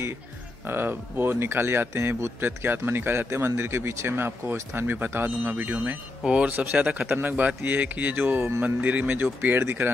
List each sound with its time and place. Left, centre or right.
0.7 s speech: right
6.2 s speech: centre